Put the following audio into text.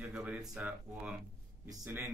Говорится о исцелении.